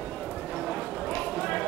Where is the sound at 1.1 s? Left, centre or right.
Centre.